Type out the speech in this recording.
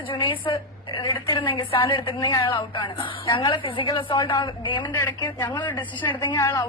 Junaiz എടുത്തിരുന്നെങ്കിൽ, stand എടുത്തിരുന്നെങ്കിൽ അയാൾ ഔട്ടാണ്. ഞങ്ങളെ physical assault ആ ഗെയിമിന്റെ ഇടയ്ക്ക് ഞങ്ങൾ ഡിസിഷൻ എടുത്തെങ്കിൽ അയാൾ.